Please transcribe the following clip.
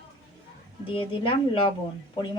দিয়ে দিলাম লবণ পরিমাণ।